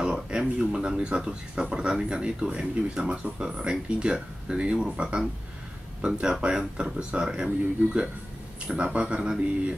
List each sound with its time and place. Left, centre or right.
0.0 s speech: centre